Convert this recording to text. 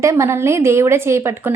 మనల్ని దేవుడే చేయి పట్టుకున్న.